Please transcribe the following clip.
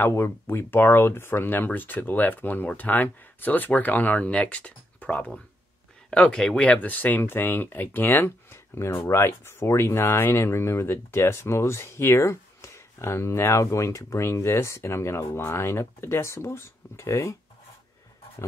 We borrowed from numbers to the left one more time. So let's work on our next problem. Okay, we have the same thing again. I'm going to write 49 and remember the decimals here. I'm now going to bring this and I'm going to line up the decimals. Okay. I'm